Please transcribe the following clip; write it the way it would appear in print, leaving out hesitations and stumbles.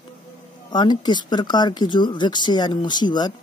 यानी किस प्रकार की जो रिस्क यानी मुसीबत।